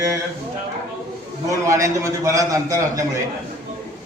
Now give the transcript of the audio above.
दोन वाड्यांच्या मध्ये बराच अंतर असल्यामुळे.